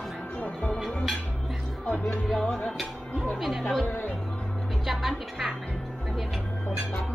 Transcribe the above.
អត់វាយកណា មានអ្នកលួចគេចាប់បានគេផាកហ្នឹងតែហ៊ាន កូនស្ដាប់។